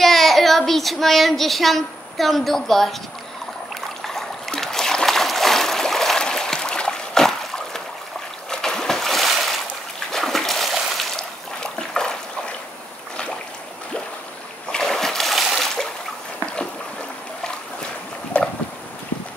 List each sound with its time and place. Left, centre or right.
0.0 s child singing: centre
4.0 s a sound: centre
8.5 s splash: centre
11.1 s trickle: centre
14.7 s splash: centre
18.3 s boat: left